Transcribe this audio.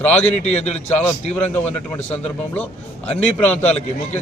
త్రాగునీటి ఎద్దడి చాలా తీవ్రంగా ఉన్నటువంటి సందర్భంలో అన్ని ప్రాంతాలకి, ముఖ్యంగా.